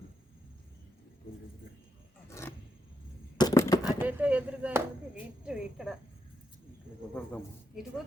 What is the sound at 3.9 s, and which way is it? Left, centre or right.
A woman's voice, centre.